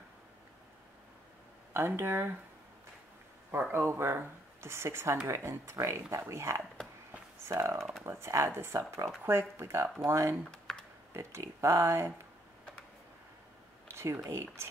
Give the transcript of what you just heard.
Under or over the 603 that we had. So let's add this up real quick. We got 155, 218.